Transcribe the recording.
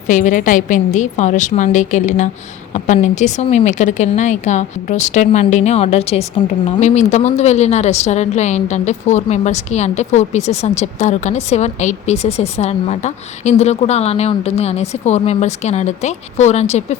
Favourite అయిపోయింది forest మండీకి వెళ్ళిన అప్పటి నుంచి. సో మేము ఎక్కడికి వెళ్ళినా ఇక రోస్టెడ్ మండీనే ఆర్డర్ చేసుకుంటున్నాం. మేము ఇంతకుముందు వెళ్ళిన రెస్టారెంట్లో ఏంటంటే 4 మెంబర్స్కి అంటే 4 పీసెస్ అని చెప్తారు, కానీ 7-8 పీసెస్ ఇస్తారనమాట. ఇందులో కూడా అలానే ఉంటుంది అనేసి 4 మెంబర్స్కి అని అడిగితే 4 అని చెప్పి.